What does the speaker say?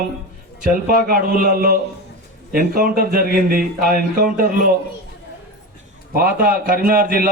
చల్పాక అడవులలో ఎన్కౌంటర్ జరిగింది. ఆ ఎన్కౌంటర్లో పాత కరీంనగర్ జిల్లా.